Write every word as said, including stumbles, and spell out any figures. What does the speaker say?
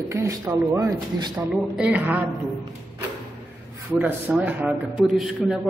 Quem instalou antes, instalou errado. Furação errada. Por isso que o negócio